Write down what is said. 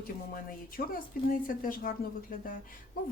Потім у мене є чорна спідниця, теж гарно виглядає. Ну,